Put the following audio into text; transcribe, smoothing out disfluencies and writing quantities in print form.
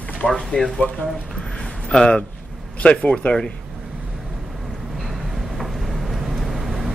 March 10th, what time? Say 4:30.